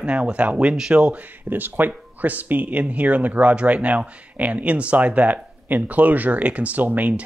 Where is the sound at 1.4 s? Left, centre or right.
Right.